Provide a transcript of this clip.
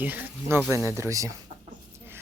Новини, друзі.